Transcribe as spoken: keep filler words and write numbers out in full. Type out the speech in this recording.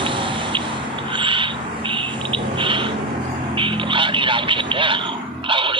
พระดีรามเข็ดเด้อเอา